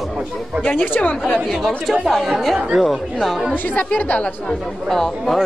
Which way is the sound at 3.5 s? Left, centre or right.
Left.